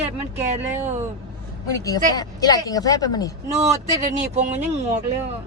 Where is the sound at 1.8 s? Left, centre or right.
Centre.